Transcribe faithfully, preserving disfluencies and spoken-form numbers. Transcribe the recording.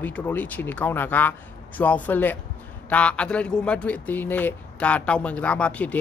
ပြီးတော်တော်လေးအခြေအနေကောင်းတာက Joao Felix ဒါ Atletico Madrid အသင်းနဲ့ဒါတောင်ပံကစားသမားဖြစ်တယ်။